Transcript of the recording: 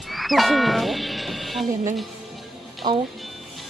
โอ้โห พอเหรียญหนึ่ง เอา